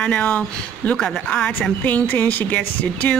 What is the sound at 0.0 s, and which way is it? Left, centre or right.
Speech, left.